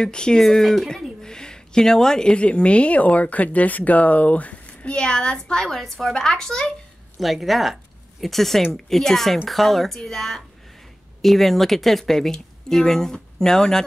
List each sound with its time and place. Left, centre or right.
0.0 s speech: centre
7.2 s speech: centre